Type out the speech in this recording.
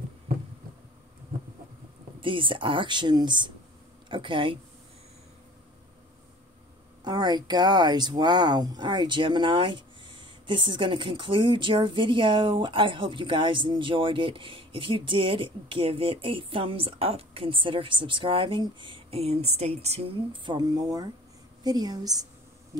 These actions. Okay. All right, guys. Wow. All right, Gemini. This is going to conclude your video. I hope you guys enjoyed it. If you did, give it a thumbs up. Consider subscribing and stay tuned for more videos.